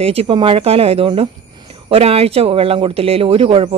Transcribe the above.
പ്രത്യേകിച്ച് ഇപ്പം മഴക്കാലം ആയതുകൊണ്ട് ഒരാഴ്ച വെള്ളം കൊടുത്തില്ലെങ്കിലും ഒരു കുഴപ്പമില്ല.